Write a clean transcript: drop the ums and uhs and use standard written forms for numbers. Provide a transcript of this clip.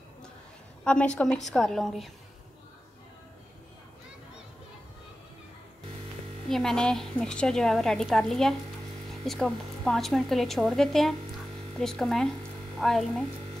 अब मैं इसको मिक्स कर लूँगी। ये मैंने मिक्सचर जो है वो रेडी कर लिया है। इसको 5 मिनट के लिए छोड़ देते हैं। फिर इसको मैं ऑयल में।